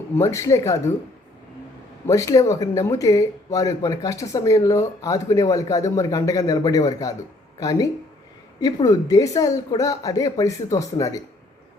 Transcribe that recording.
మనుషులే కాదు, మనుషులే ఒకరిని నమ్మితే వారు మన కష్ట సమయంలో ఆదుకునే వాళ్ళు కాదు, మనకు అండగా నిలబడేవారు కాదు. కానీ ఇప్పుడు దేశాలు కూడా అదే పరిస్థితి వస్తున్నది.